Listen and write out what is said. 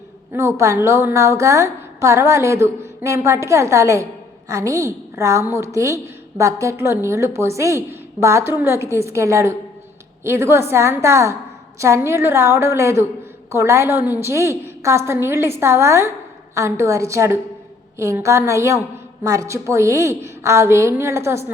నువ్వు పనిలో ఉన్నావుగా, పర్వాలేదు, నేను పట్టుకెళ్తాలే అని రామ్మూర్తి బకెట్లో నీళ్లు పోసి బాత్రూంలోకి తీసుకెళ్ళాడు. ఇదిగో శాంత, చన్నీళ్లు రావడం లేదు, కుళాయిలో నుంచి కాస్త నీళ్ళు ఇస్తావా అంటూ అరిచాడు. ఇంకా నయ్యం, మర్చిపోయి ఆ వేడి నీళ్లతో.